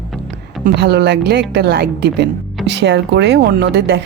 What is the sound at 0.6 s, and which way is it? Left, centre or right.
Speech, right.